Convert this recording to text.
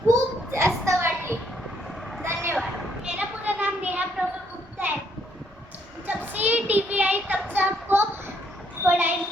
खूप जास्त वाढली. धन्यवाद. मेरा पूरा नाम नेहा प्रभु गुप्ता है. जब से ये टीवी आई, तब से हमको पढ़ाई।